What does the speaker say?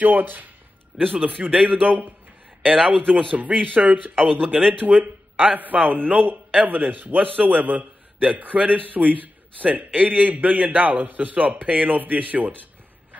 Shorts. This was a few days ago, and I was doing some research. I was looking into it. I found no evidence whatsoever that Credit Suisse sent $88 billion to start paying off their shorts.